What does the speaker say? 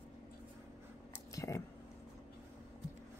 Okay.